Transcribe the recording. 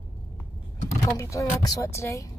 Won't be playing like sweat today.